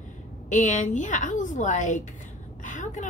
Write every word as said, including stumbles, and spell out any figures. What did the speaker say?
And yeah, I was like, how can I